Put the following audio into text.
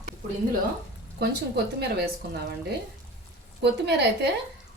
ఇప్పుడు ఇందులో కొంచెం కొత్తిమీర వేసుకుందామండి. కొత్తిమీర అయితే